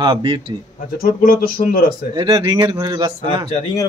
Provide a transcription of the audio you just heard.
হ্যাঁ, বিউটি। আচ্ছা, ঠোঁটগুলো তো সুন্দর আছে। এটা রিং এর ঘরের বাচ্চা না? আচ্ছা, রিং এর।